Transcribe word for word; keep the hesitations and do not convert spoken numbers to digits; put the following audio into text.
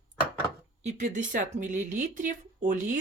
І п'ятдесят мілілітрів олії.